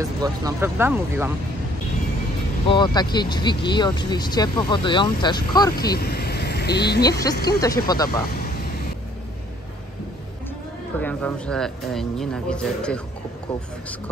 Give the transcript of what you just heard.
Jest głośno, prawda? Mówiłam. Bo takie dźwigi oczywiście powodują też korki i nie wszystkim to się podoba. Powiem Wam, że nienawidzę tych kubków z